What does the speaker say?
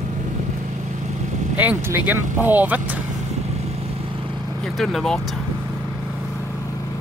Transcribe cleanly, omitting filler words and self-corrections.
Äntligen på havet. Helt underbart.